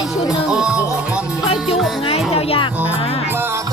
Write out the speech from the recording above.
ชุดหนึ่ง ค่อยจุไงเจ้าอยากนะ